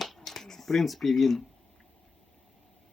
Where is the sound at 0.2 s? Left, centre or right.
Centre.